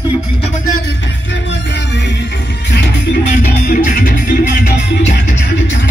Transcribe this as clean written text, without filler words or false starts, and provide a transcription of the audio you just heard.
ମଜା ରେ, କେତେ ମଜା ରେ। ଚାଟ।